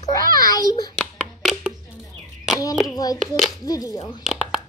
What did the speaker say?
And like this video.